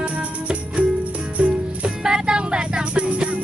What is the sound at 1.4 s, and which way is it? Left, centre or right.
Music, right.